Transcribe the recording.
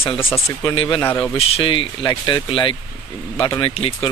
চ্যানেলটা সাবস্ক্রাইব করে নেবেন, আর অবশ্যই লাইক বাটনে ক্লিক করবেন।